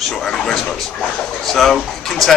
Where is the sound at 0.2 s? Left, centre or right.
Centre.